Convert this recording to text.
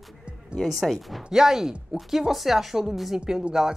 E é isso aí. E aí, o que você achou do desempenho do Galaxy?